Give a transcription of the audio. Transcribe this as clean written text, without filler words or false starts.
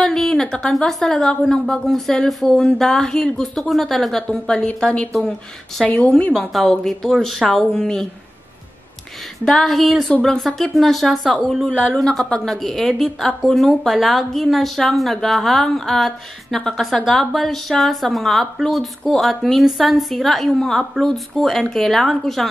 Actually, nagka-canvas talaga ako ng bagong cellphone dahil gusto ko na talaga itong palitan itong Xiaomi bang tawag dito or Xiaomi. Dahil sobrang sakit na siya sa ulo, lalo na kapag nag-i-edit ako, no, palagi na siyang nagahang at nakakasagabal siya sa mga uploads ko at minsan sira yung mga uploads ko and kailangan ko siyang